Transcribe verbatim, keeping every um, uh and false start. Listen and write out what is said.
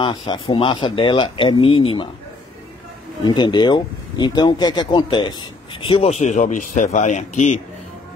A fumaça dela é mínima, entendeu? Então o que é que acontece? Se vocês observarem aqui,